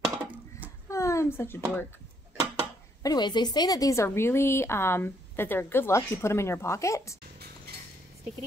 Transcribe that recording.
I'm such a dork. Anyways, they say that these are really, that they're good luck. You put them in your pocket. Stick it.